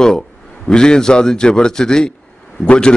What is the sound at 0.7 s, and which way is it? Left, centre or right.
A man's voice, centre.